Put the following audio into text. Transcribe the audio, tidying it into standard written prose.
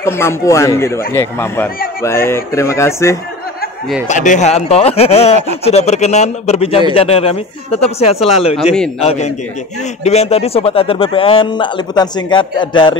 Kemampuan gitu, Pak. Iya, kemampuan. Baik, terima kasih. Pak DH Anto sudah berkenan berbincang-bincang dengan kami. Tetap sehat selalu. Amin. Oke. Demikian tadi Sobat ATR BPN, liputan singkat dari